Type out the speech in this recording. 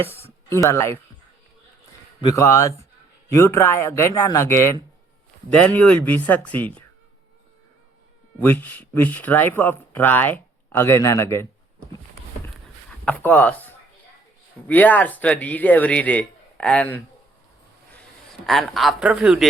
In your life, because you try again and again, then you will be succeed. Which type of try again and again. Of course, we are studied every day, and after few days.